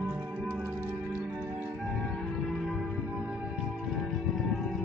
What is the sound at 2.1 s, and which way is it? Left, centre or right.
Music, centre.